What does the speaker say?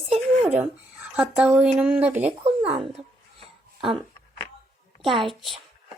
Seviyorum. Hatta oyunumda bile kullandım. Ama gerçi.